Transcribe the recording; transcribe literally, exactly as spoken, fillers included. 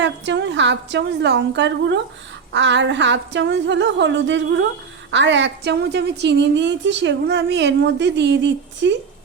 এক চামচ, হাফ চামচ লঙ্কার গুঁড়ো আর হাফ চামচ হলো হলুদের গুঁড়ো আর এক চামচ আমি চিনি নিয়েছি, সেগুলো আমি এর মধ্যে দিয়ে দিচ্ছি।